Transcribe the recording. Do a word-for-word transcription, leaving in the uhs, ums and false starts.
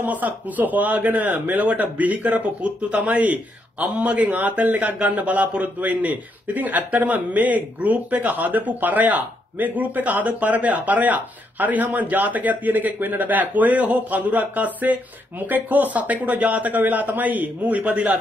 මසක් කුස හොයාගෙන මෙලොවට බිහි කරපු පුත්තු තමයි අම්මගෙන් ආතල් එකක් ගන්න බලාපොරොත්තු වෙන්නේ. ඉතින් ඇත්තටම මේ ගෲප් එක හදපු පරයා මේ ගෲප් එක හදපු පරයා පරයා හරිහමන් ජාතකයක් තියෙන එකෙක් වෙන්නට බෑ. කොහේ හෝ පඳුරක් අස්සේ මොකෙක් හෝ සතෙකුට ජාතක වෙලා තමයි මූ ඉපදිලා.